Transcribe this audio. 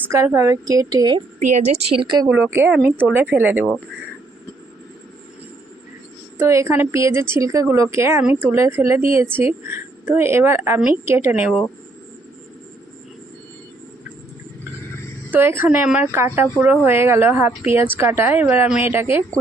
পরিষ্কারভাবে কেটে পেঁয়াজের ছিলকেগুলোকে আমি তুলে ফেলে দেব। তো এখানে পেঁয়াজের ছিলকেগুলোকে আমি তুলে ফেলে দিয়েছি। তো এবার আমি কেটে নেব। তো এখানে আমার কাটা পুরো হয়ে গেল, হাফ পেঁয়াজ কাটা। এবার আমি এটাকে